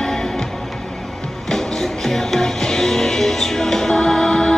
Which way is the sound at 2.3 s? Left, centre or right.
Centre.